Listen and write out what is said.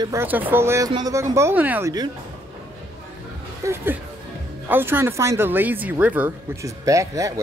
Bro, it's a full ass motherfucking bowling alley, dude. I was trying to find the lazy river, which is back that way.